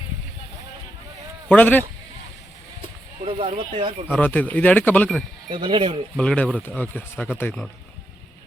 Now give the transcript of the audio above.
ಕೊಡೋದ್ರಿ? ಕೊಡೋದು 65. 65. ಇದು ಎಡಕ್ಕೆ ಬಲಕ್ಕೆ ರೀ? ಬಲಗಡೆ ಅವ್ರಿ. ಬಲಗಡೆ ಬರುತ್ತೆ. ಓಕೆ, ಸಾಕತ್ತೈತೆ ನೋಡಿರಿ.